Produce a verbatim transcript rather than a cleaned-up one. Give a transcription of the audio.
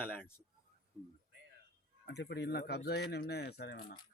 Lands. అంటే ఇప్పుడు ఇలా కబ్జా అయిన ఉన్నాయి సార్ ఏమన్నా?